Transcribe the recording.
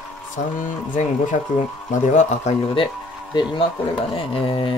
3500までは赤色で、で、今これがね、